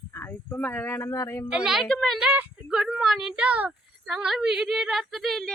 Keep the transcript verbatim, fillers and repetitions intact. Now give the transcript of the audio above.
ഇപ്പൊ മഴ വേണമെന്ന് പറയുമ്പോ എല്ലാവർക്കും എന്റെ ഗുഡ് മോർണിംഗ് ട്ടോ. ഞങ്ങൾ വീഡിയോ ഇടാത്തതില്ലേ.